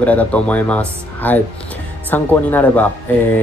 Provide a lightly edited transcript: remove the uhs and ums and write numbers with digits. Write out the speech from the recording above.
ぐらいだと思います。はい。参考になれば、